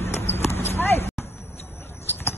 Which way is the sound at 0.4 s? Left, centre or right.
Left.